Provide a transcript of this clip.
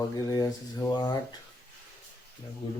વાગી રહ્યા છે 8:15 અને ગુડ.